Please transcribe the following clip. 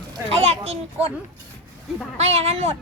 ถ้าอยากกินกด ไม่อย่างนั้นหมด